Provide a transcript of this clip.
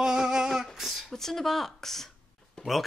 Box. What's in the box? Welcome.